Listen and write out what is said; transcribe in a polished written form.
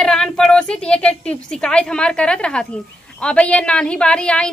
रान पड़ोसी त एक एक शिकायत हमार करत रहत ही। अब ये नान्ही बारी आई।